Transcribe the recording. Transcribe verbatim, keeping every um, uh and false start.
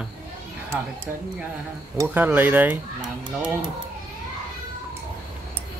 Ờ, tính ra Quất hết ly đi. Làm luôn.